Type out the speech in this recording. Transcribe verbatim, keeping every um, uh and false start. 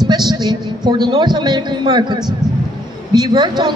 Especially for the North American market. We worked on